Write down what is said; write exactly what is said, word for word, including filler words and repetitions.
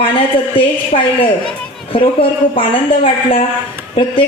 पाण्याचं तेज पाहिलं, खरोखर खूप आनंद वाटला. प्रत्येक.